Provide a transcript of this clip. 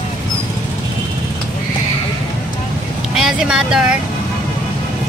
Ayan si Mother.